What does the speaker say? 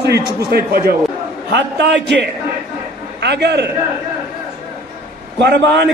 یہِ چھُ کُس تام خۄجا۔ حتیٰ کہ اگر قربان۔